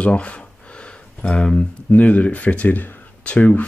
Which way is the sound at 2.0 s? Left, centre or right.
Left.